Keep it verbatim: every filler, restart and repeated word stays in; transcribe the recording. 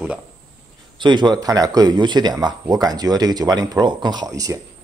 的。所以说它俩各有优缺点吧，我感觉这个九八零 Pro 更好一些。